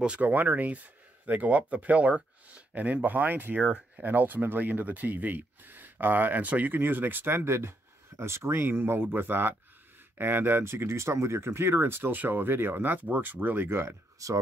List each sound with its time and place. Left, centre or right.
0.0 s speech: right
7.3 s speech: right
10.6 s speech: right
14.2 s speech: right